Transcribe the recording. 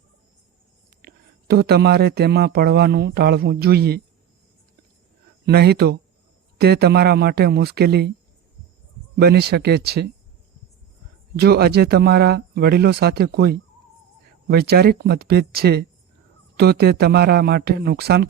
તો તમારે તેમાં પડવાનું ટાળવું જોઈએ, નહીં તો તે તમારા માટે મુશ્કેલી બની શકે છે. જો આજે તમારા વડીલો સાથે કોઈ વૈચારિક મતભેદ છે, તો તે તમારા માટે નુકસાન.